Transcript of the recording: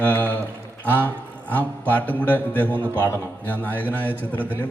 ആ പാട്ടും കൂടെ ഇദ്ദേഹം ഒന്ന് പാടണം. ഞാൻ നായകനായ ചിത്രത്തിൽ.